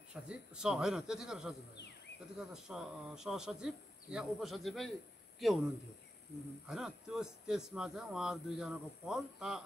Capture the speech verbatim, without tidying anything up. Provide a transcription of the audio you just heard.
सचिव स होइन त्यतिखेर सचिव होइन, त्यतिखेर सहसचिव या उपसचिवै के हुनुहुन्थ्यो होइन। त्यो त्यसमा चाहिँ उहाँहरू दुईजनाको पहल।